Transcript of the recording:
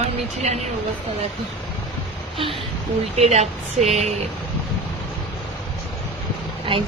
মিঠি রানীর অবস্থা দেখো, উল্টে যাচ্ছে।